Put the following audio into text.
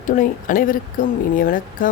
துணை. அனைவருக்கும் இனிய வணக்கம்.